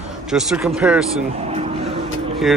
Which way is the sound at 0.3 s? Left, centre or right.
Centre.